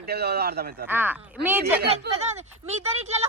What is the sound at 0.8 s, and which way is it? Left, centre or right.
Speech, centre.